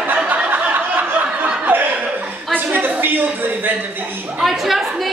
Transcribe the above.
This will be the feel-good event of the evening. I just need.